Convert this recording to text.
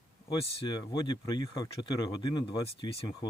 Ось Воді проїхав 4 години 28 хвилин.